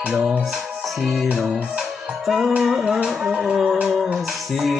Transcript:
Silence, silence, oh, oh, oh, oh, silence.